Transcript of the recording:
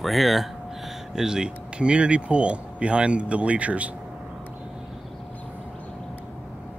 Over here is the community pool behind the bleachers.